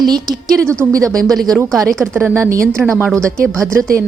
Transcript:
ಇಲ್ಲಿ ಕಿಕ್ಕಿರಿದು ತುಂಬಿದ ಬೆಂಬಲಿಗರು ಕಾರ್ಯಕರ್ತರನ್ನ ನಿಯಂತ್ರಣ ಮಾಡುವುದಕ್ಕೆ ಭದ್ರತೆಯನ್ನು.